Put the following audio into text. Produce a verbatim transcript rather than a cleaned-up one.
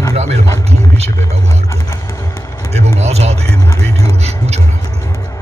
সংগ্রামের মাধ্যম হিসেবে ব্যবহার করলেন এবং আজাদ হিন্দ রেডিওর সূচনা হল।